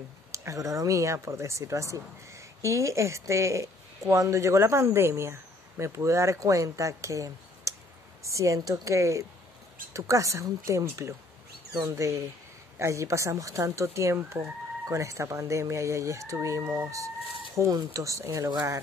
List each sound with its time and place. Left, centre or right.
0.3 s speech: right